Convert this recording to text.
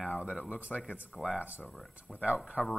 Now that it looks like it's glass over it without covering.